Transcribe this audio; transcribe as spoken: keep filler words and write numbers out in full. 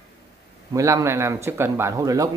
mười lăm này làm chiếc cần bản Hollow.